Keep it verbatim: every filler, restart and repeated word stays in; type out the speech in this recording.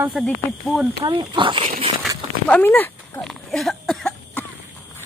Sedikit pun kami. Mbak Aminah.